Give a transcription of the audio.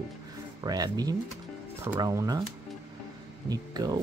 Radbeam, Perona, Nico.